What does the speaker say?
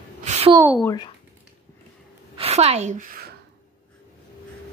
4, 5.